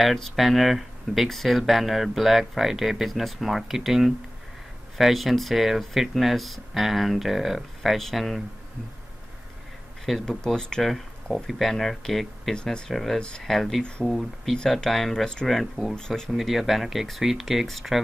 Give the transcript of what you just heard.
Ads banner, big sale banner, Black Friday, business marketing, fashion sale, fitness and fashion, Facebook poster, coffee banner, cake, business service, healthy food, pizza time, restaurant food, social media banner cake, sweet cakes, travel.